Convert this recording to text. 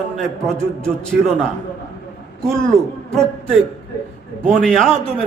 প্রযোজ্য ছিল না। কুল্লু প্রত্যেক বনি আদমের।